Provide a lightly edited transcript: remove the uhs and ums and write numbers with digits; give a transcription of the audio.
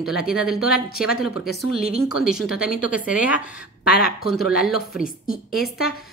La tienda del dólar, llévatelo porque es un leave-in condition, un tratamiento que se deja para controlar los frizz. Y esta